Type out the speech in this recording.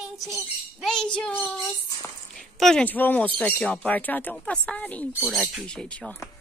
Gente, beijos! Então, gente, vou mostrar aqui uma parte. Ó, tem um passarinho por aqui, gente, ó.